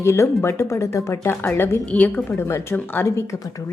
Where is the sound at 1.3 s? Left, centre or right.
Left.